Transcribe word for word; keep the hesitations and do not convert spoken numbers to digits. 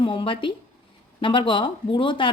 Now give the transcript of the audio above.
মোমবাতি। নাম্বার গ, বুড়ো তার।